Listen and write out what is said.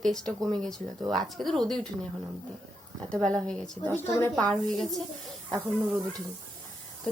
তেজটা কমে গেছিলো। তো আজকে তো রোদই উঠেনি এখন অব্দি, এত বেলা হয়ে গেছে, 10টা মানে পার হয়ে গেছে, এখনো রোদ উঠেনি। তো।